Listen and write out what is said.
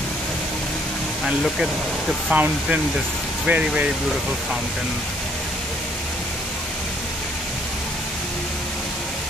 And look at the fountain, this very, very beautiful fountain.